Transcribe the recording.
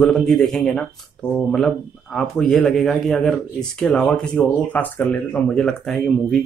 जुगलबंदी देखेंगे ना तो मतलब आपको ये लगेगा कि अगर इसके अलावा किसी और को कास्ट कर लेते तो मुझे लगता है कि मूवी।